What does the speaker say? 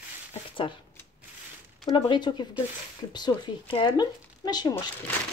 أكثر. ولا بغيتو كيف قلت تلبسوه فيه كامل ماشي مشكل.